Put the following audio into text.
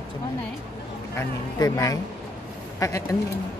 อันไหน อันนี้ได้ไหมอันนี้